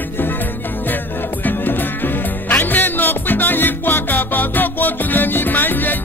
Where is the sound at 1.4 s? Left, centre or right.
Left.